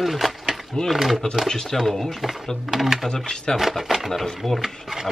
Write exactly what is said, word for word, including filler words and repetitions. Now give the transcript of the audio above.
Ну, я думаю, по запчастям его можно, не по запчастям, а так, на разбор.